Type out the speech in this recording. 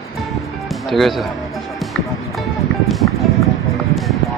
ठिकै छ।